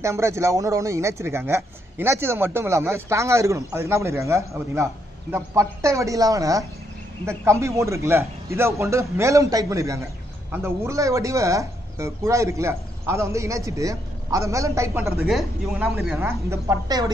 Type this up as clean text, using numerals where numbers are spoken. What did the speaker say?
டெம்பரேச்சரில் ஒன்றோட ஒன்று இணைச்சிருக்காங்க. இணைச்சது மட்டும் இல்லாமல் ஸ்ட்ராங்காக இருக்கணும். அதுக்கு என்ன பண்ணியிருக்காங்க பார்த்தீங்களா, இந்த பட்டை வடிவிலான இந்த கம்பி போட்டு இருக்குல்ல, இதை கொண்டு மேலும் டைட் பண்ணியிருக்காங்க. அந்த உருளை வடிவ குழாய் இருக்குல்ல, அதை வந்து இணைச்சிட்டு அதை மேலும் டைட் பண்ணுறதுக்கு இவங்க என்ன பண்ணியிருக்காங்கன்னா இந்த பட்டை வடி.